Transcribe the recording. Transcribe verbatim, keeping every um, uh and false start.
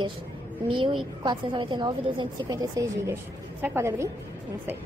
mil quatrocentos e noventa e nove, duzentos e cinquenta e seis gigas. Será que pode abrir? Não sei.